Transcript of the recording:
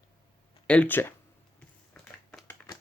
Elche.